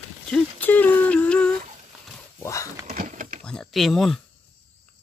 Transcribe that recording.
Wah, banyak timun.